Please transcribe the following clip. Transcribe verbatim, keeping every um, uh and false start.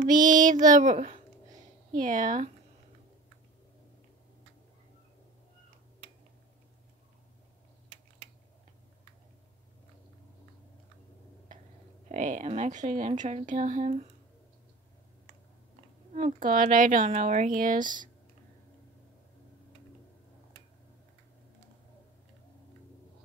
Be the... Yeah. Alright, I'm actually gonna try to kill him. Oh god, I don't know where he is.